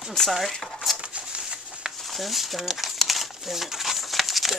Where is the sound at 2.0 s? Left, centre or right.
Centre.